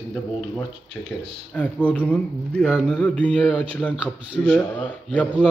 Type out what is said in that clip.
Bodrum'a çekeriz. Evet, Bodrum'un bir yanında da dünyaya açılan kapısı İnşallah, ve yapılan.